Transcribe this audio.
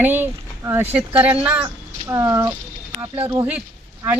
आणि शेतकऱ्यांना आपलं रोहित आणि.